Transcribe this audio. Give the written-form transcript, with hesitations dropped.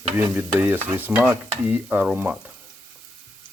Він віддає свій смак і аромат.